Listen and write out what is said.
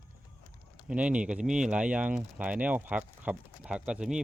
อยู่ในนี่ก็จะมีหลายอย่างหลายแนวผักครับผักก็จะมี